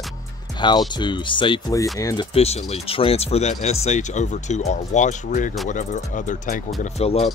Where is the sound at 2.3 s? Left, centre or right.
Left.